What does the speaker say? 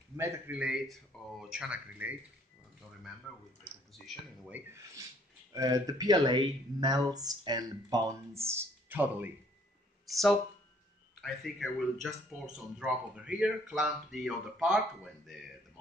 Methacrylate or cyanoacrylate, I don't remember with the composition anyway. The PLA melts and bonds totally. So I think I will just pour some drop over here, clamp the other part when the